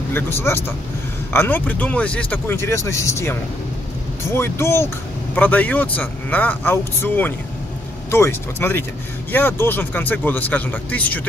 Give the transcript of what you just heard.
Для государства, оно придумало здесь такую интересную систему. Твой долг продается на аукционе. То есть, вот смотрите, я должен в конце года, скажем так, 1300.